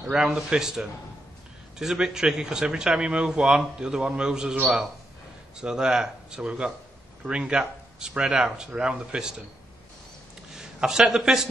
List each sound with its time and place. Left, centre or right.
0.1 s a man's voice: centre
5.6 s a man's voice: centre
10.5 s a man's voice: centre